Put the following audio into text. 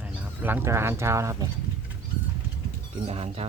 นะครับ หลังจากอาหารเช้านะครับเนี่ย กินอาหารเช้า